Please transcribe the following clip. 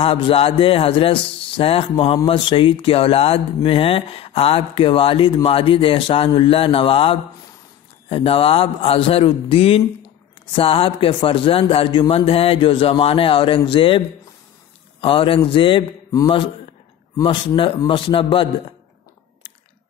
साहबज़ादे हज़रत शेख मोहम्मद सईद की औलाद में हैं। आपके वालिद माजिद एहसानुल्लाह नवाब अज़हरुद्दीन साहब के फ़र्जंद अर्जुमंद हैं, जो ज़माने औरंगज़ेब मसनबद।